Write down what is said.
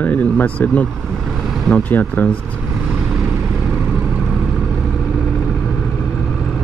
Mais cedo não tinha trânsito.